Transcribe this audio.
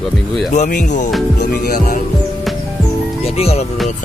2 minggu ya? 2 minggu yang lalu. Jadi kalau menurut